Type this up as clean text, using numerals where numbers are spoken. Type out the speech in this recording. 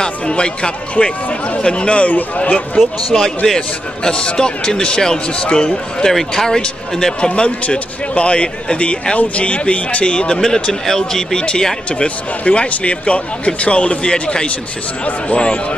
Up and wake up quick and know that books like this are stocked in the shelves of school. They're encouraged and they're promoted by the LGBT, the militant LGBT activists who actually have got control of the education system. Wow.